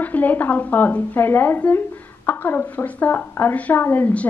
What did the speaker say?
كلياتها على الفاضي، فلازم أقرب فرصة ارجع للجيم.